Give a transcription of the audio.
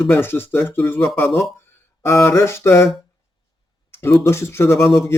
Mężczyzn też, których złapano, a resztę ludności sprzedawano w